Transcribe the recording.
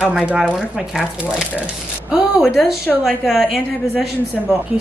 Oh my God, I wonder if my cats will like this. Oh, it does show like a anti-possession symbol. Can you